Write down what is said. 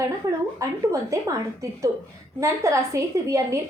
ಕಣಗಳು ಅಂಟುವಂತೆ ಮಾಡುತ್ತಿತ್ತು. ನಂತರ ಸೇತುವೆಯ.